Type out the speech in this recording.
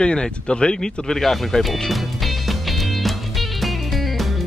Canyon heet, dat weet ik niet. Dat wil ik eigenlijk nog even opzoeken.